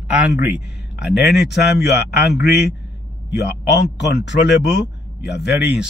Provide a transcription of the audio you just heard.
Angry. And anytime you are angry, you are uncontrollable, you are very